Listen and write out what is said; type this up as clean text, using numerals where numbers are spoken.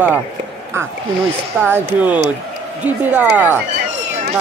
Aqui no estádio de Ibirá.